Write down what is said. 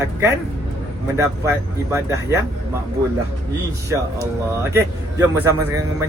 Akan mendapat ibadah yang makbul lah, insya-Allah. Okey, jom bersama dengan.